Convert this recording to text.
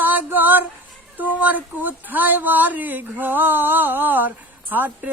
সাগর, তোমার কোথায় বাড়ি ঘর? হাটে।